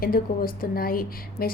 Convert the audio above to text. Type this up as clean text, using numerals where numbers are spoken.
ఎందుకు వస్తున్నాయి?